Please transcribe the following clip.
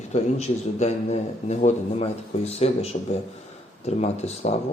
Ніхто інший з людей не годен, не має такої сили, щоб тримати славу.